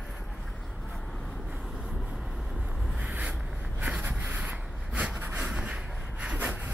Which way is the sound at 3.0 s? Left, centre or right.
Right.